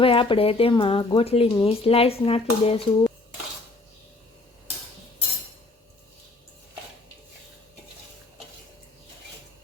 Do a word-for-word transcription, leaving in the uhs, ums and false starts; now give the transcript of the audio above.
હવે આપણે તેમાં ગોઠલીની સ્લાઈસ નાખી દેશું.